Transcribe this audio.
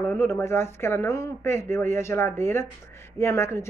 Falando, mas eu acho que ela não perdeu aí a geladeira e a máquina de